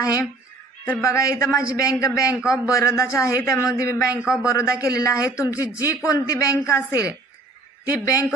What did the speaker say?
आहे. तर बघा, इथं माझी bank bank of बरोदाची आहे, त्यामुळे मी बँक ऑफ बरोदा केलेलं आहे. तुमची जी कोणती बँक असेल ती बँक.